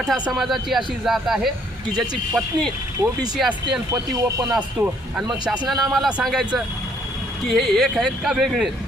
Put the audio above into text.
मराठा समाजाची अशी जात आहे की ज्याची पत्नी OBC असते आणि पती ओपन असतो. आणि मग शासनानं आम्हाला सांगायचं की हे एक आहेत का वेगळे आहेत?